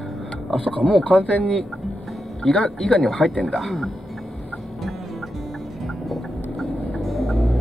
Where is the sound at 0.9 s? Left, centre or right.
Left.